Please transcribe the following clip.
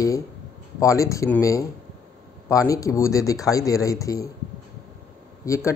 ये पॉलीथीन में पानी की बूंदें दिखाई दे रही थी। ये।